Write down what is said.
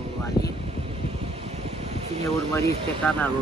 Alin. Și ne urmăriți pe canalul.